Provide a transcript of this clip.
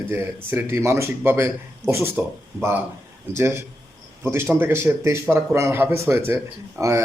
যে ছেলেটি মানসিকভাবে অসুস্থ বা যে প্রতিষ্ঠান থেকে সে 23 পারা কোরআনের হাফেজ হয়েছে।